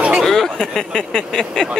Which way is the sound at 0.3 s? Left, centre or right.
Centre.